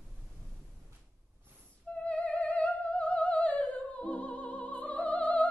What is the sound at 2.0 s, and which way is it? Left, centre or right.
Music, left.